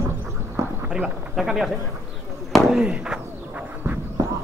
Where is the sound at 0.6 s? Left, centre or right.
Centre.